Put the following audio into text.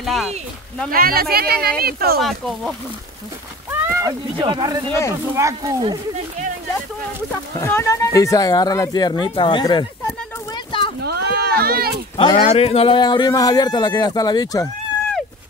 No me siete enanito. Sobaco, vos. Ay, yo agarré del otro sobaco. Ya estuvo, no. Y se agarra la piernita, va a creer. Están dando vuelta. No. No la vayan a abrir más abierta la que ya está la bicha.